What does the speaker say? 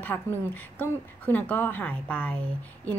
พักหนึ่งก็คือนางก็หายไปอี